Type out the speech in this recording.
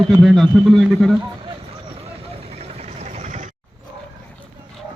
ఇక్కడ రండి, అసెంబ్లీ అండి ఇక్కడ.